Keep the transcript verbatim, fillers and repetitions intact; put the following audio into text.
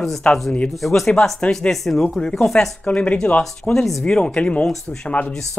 Os Estados Unidos. Eu gostei bastante desse núcleo e confesso que eu lembrei de Lost, quando eles viram aquele monstro chamado de.